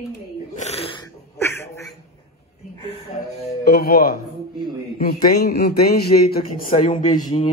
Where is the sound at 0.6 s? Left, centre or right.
Centre.